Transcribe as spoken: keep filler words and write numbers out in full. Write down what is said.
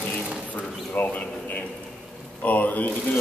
Mean for the development of your game? Oh, it, it did.